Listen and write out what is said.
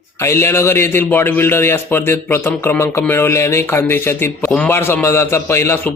अहिल्यानगर येथील body builder या स्पर्धेत प्रथम क्रमांक मिळवल्याने खानदेशातील कुंभार समाजाचा पहिला.